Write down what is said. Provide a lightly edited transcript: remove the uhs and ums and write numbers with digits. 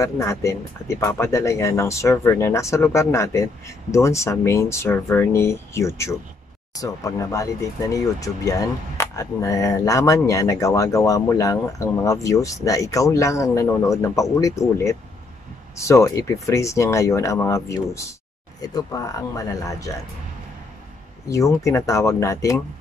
Natin at ipapadala yan ng server na nasa lugar natin doon sa main server ni YouTube. So, pag na-validate na ni YouTube yan at nalaman niya na gawa-gawa mo lang ang mga views, na ikaw lang ang nanonood ng paulit-ulit, so, ipi-freeze niya ngayon ang mga views. Ito pa ang malala dyan. Yung tinatawag nating